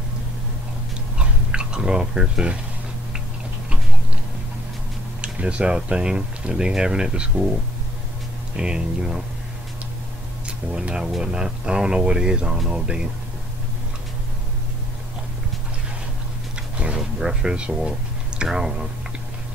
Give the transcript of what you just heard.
Go up here to this thing that they having at the school, and you know, whatnot, whatnot. I don't know what it is. I don't know if they like a breakfast or I don't know.